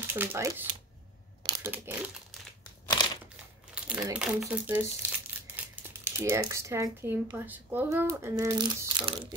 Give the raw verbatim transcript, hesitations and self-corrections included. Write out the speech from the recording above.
Some dice for the game. And then it comes with this G X Tag Team plastic logo, and then some of